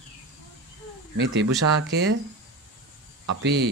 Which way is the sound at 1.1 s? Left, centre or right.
Right.